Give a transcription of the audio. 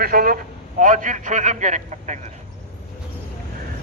Olup acil çözüm gerekmektedir.